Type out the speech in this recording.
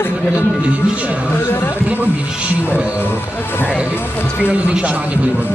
Per gli adulti di 10 euro, per i bambini 5 euro. Ok? Fino a 12 anni per i bambini.